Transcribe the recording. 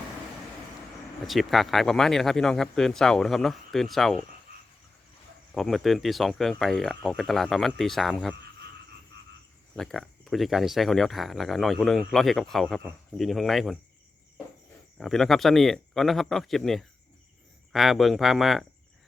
อาชีพค้าขายประมาณนี้นะครับพี่น้องครับตื่นเช้านะครับเนาะตื่นเช้า ผมเมื่อตื่นตี 2 ครึ่งไปออกไปตลาดประมาณตี 3ครับ แล้วก็ผู้จัดการที่ใส่ข้าวเหนียวถาแล้วก็น้อยคนหนึงรอเฮ็ดกับเขาวครับยืนอยู่ข้างในคน พี่น้องครับสั้นนี้ก่อนนะครับเนาะคลิปนี้ พาเบิงพามา